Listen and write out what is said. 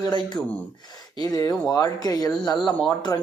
கிடைக்கும். இது வாழ்க்கையில் நல்ல மாற்றங்கள்.